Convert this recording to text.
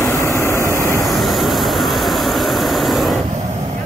(no speech)